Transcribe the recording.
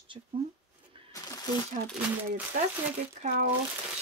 Checken. Ich habe ihm ja jetzt das hier gekauft.